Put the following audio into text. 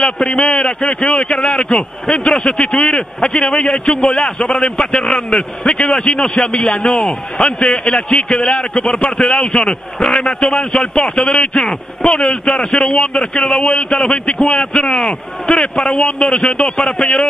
La primera que le quedó de cara al arco. Entró a sustituir a quien había hecho un golazo para el empate Randall. Le quedó allí, no se amilanó ante el achique del arco por parte de Dawson. Remató Manso al poste derecho. Pone el tercero Wanderers que lo da vuelta a los 24. 3 para Wanderers, 2 para Peñarol.